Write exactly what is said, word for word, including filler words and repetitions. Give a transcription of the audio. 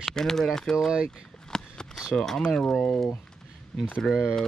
Spinnerbait, I feel like. So I'm gonna roll and throw.